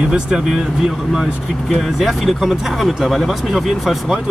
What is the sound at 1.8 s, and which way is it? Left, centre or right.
Speech, centre.